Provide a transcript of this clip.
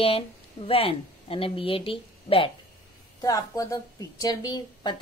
Van અને BAT bat. तो आपको तो पिक्चर भी पता।